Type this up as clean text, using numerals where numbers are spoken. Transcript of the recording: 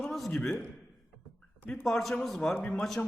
Gördüğünüz gibi bir parçamız var, bir maçamız.